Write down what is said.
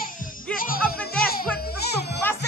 Get up and dance with the soup. I